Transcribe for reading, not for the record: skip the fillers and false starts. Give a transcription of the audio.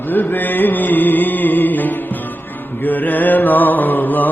Beni gören ağlar.